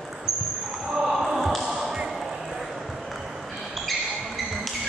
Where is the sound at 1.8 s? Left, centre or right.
Centre.